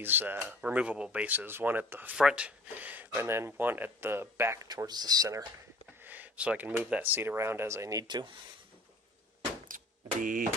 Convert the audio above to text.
Removable bases, one at the front and then one at the back towards the center, so I can move that seat around as I need to. The